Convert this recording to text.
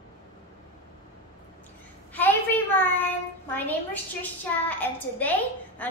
Hi everyone, my name is Trisha and today I'm